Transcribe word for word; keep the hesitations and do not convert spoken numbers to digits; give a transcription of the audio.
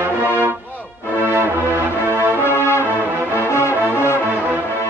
Whoa.